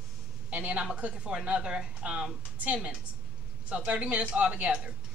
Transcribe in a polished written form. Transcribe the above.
And then I'm gonna cook it for another 10 minutes. So 30 minutes all together.